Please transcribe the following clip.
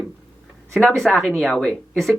Sinabi sa akin ni Yahweh,